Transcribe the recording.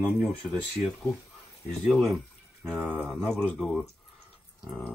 Намнем сюда сетку и сделаем набрызговую.